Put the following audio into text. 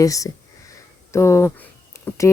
এসছে। তো।